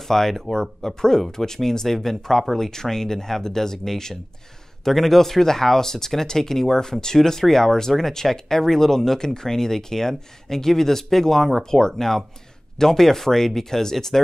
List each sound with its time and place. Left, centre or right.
0.1 s speech: centre